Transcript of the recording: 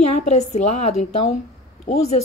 Caminhar para esse lado, então, use a